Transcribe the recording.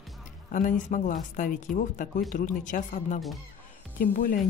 Она не смогла оставить его в такой трудный час одного. Тем более.